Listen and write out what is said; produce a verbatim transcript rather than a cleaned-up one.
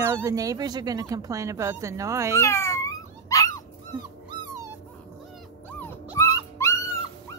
Know, the neighbors are gonna complain about the noise.